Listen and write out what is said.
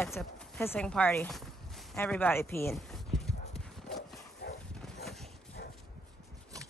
It's a pissing party. Everybody peeing.